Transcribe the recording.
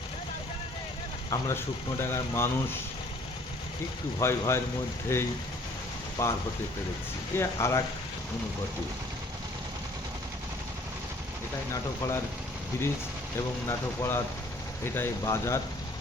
আমরা শুকনোডাঙ্গার মানুষ একটু ভয় ভয়ের মধ্যেই পার হতে পেরেছি, এ আর এক অনুভূতি। এটাই নাটোপাড়ার ব্রিজ এবং নাটোপাড়ার এটাই বাজার।